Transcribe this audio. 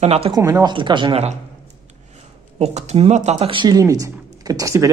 غنعطيكم هنا واحد ال cas général، وقت ما تعطاك شي limite كتكتب.